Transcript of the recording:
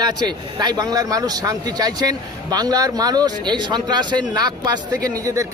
আছে। তাই বাংলার মানুষ শান্তি চাইছেন। বাংলার মানুষ এই সন্ত্রাসের নাক পাশ থেকে নিজেদের।